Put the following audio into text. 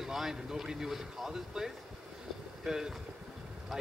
Line, but nobody knew what to call this place because.